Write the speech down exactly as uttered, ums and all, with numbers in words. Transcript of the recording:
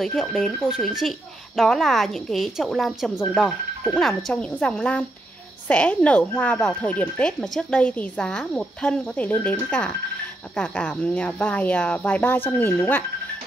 Giới thiệu đến cô chú anh chị đó là những cái chậu lan trầm rồng đỏ, cũng là một trong những dòng lan sẽ nở hoa vào thời điểm Tết mà trước đây thì giá một thân có thể lên đến cả cả cả vài vài ba trăm nghìn đúng không ạ?